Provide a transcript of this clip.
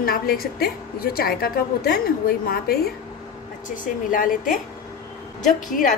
नाप ले सकते हैं, ये जो चाय का कप होता है ना, वही माप है ये। अच्छे से मिला लेते हैं। जब खीर।